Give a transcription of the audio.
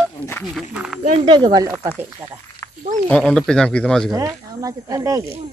ᱮᱸᱰᱮ ᱜᱮ ᱵᱟᱞᱮ ᱚᱠᱟ ᱥᱮᱫ ᱠᱟᱫᱟ᱾ ᱚᱸᱰᱮ ᱯᱮ ᱧᱟᱢ ᱠᱮᱫᱟ ᱚᱱᱟ ᱡᱟᱭᱜᱟ ᱨᱮ? ᱦᱮᱸ, ᱚᱸᱰᱮ ᱜᱮ᱾